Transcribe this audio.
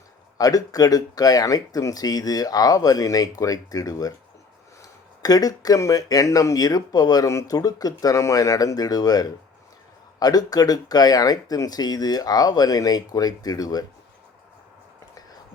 அடுக்கடுக்காய் அனைத்தும் செய்து ஆவலினை குறைத்திடுவர். கெடுக்க எண்ணம் இருப்பவரும் துடுக்குத்தனமாய் நடந்திடுவர். அடுக்கடுக்காய் அனைத்தும் செய்து ஆவலினை குறைத்திடுவர்.